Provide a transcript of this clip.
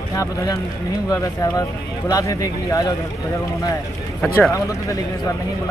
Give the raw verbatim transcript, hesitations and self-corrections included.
यहाँ पर ध्वजारोहण नहीं हुआ। वैसे हर बार बुलाते थे कि आ जाओ, ध्वजारोहण होना है। अच्छा। शामिल होते थे, लेकिन इस बार नहीं बुला।